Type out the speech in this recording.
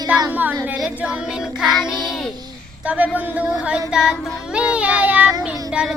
মনের জমিন খানি, তবে বন্ধু হইতা তুমি আয়া পিন্ডার।